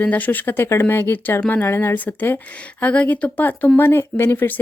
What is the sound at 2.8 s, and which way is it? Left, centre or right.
Speech, left.